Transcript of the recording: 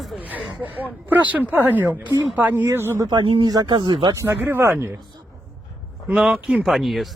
Proszę panią, kim pani jest, żeby pani mi zakazywać nagrywanie? No, kim pani jest?